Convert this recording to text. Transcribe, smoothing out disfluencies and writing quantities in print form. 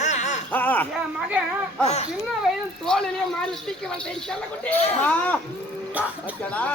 என் மகன் சின்ன வயதில் தோளிலே மாறி தூக்கி வளர்த்த செல்லக்குட்டி. பாத்தியாடா?